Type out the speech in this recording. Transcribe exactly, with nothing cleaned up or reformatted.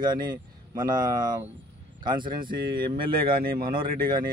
కానీ, మన constituency MLA కానీ, మనోహర్ రెడ్డి కానీ.